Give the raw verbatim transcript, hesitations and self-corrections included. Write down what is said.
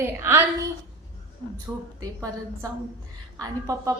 आणि झोपते परत जाऊन. आणि पप्पा.